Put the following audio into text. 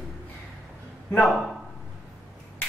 Now,